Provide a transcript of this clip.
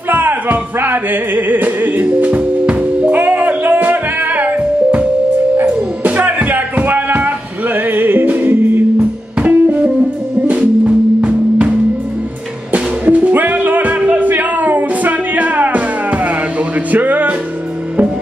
Flies on Friday. Oh Lord, Saturday I go and I play. Well, Lord have mercy, on Sunday I go to church.